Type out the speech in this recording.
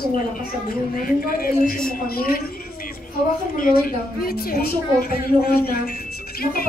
Kung wala ka sa buhay namin, Lord, ayusin mo kami. Hawakan mo, Lord, ang puso ko, Panginoon, na.